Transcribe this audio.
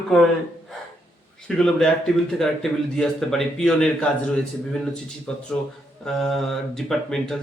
করে, সেগুলো আমরা এক টেবিল থেকে আরেক টেবিল দিয়ে আসতে পারি। পিয়নের কাজ রয়েছে, বিভিন্ন চিঠিপত্র, ডিপার্টমেন্টাল।